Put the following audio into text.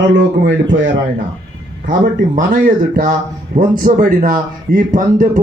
పరలోకం వెళ్ళిపోయారు ఆయన. కాబట్టి మన ఎదుట ఉంచబడిన ఈ పందెపు